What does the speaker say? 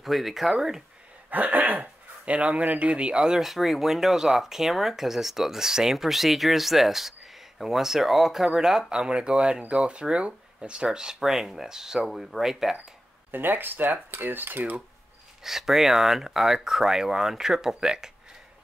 Completely covered. And I'm going to do the other three windows off camera because it's the same procedure as this. And once they're all covered up, I'm going to go ahead and go through and start spraying this. So we'll be right back. The next step is to spray on our Krylon Triple Thick.